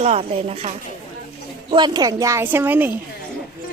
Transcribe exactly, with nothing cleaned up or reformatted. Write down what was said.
ลอดเลยนะคะ อ้วนแข่งยายใช่ไหมนี่